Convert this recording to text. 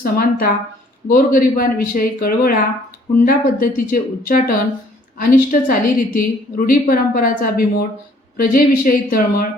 समानता, गोरगरिबांविषयी कळवळा, हुंडा पद्धतीचे उच्चाटन, अनिष्ट चालीरीती, रूढी परंपराचा बिमोड, प्रजेविषयी तळमळ.